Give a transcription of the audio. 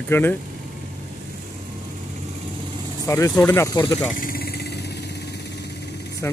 നിൽക്കുകയാണ്. സർവീസ് റോഡിന്റെ അപ്പുറത്തിട്ടാ.